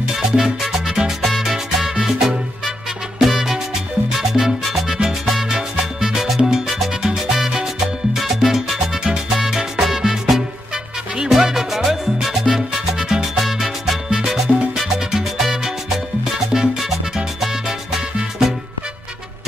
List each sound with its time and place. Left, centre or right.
0.2 s music: centre
2.0 s music: centre
3.2 s salsa music: centre
4.2 s music: centre